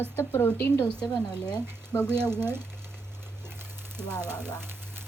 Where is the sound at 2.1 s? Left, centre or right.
Right.